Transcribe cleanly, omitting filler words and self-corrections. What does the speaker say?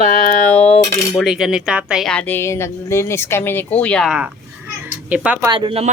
Wow, ginbuligan ni Tatay, adi, naglinis kami ni Kuya. Hi Papa, ado naman.